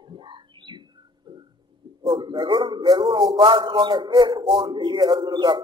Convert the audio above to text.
तो सगुण निर्गुण उपासकों में श्रेष्ठ कौन थे, ये अर्जुन का।